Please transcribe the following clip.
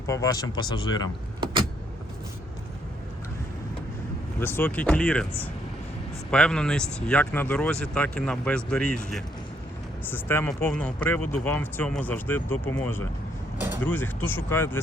По вашим пасажирам. Високий кліренс, впевненість як на дорозі, так і на бездоріжжі. Система повного приводу вам в цьому завжди допоможе. Друзі, хто шукає для